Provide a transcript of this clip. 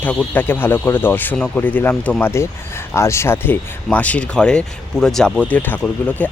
ঠাকুরটাকে ভালো করে দর্শনও করে দিলাম তোমাদের, আর সাথে মাসির ঘরে পুরো যাবতীয় ঠাকুরগুলোকে।